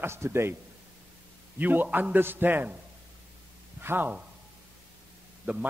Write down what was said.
Us today, you will understand how the